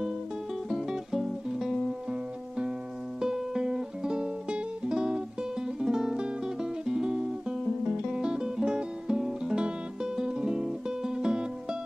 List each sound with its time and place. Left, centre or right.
0.7 s music: centre
3.2 s music: centre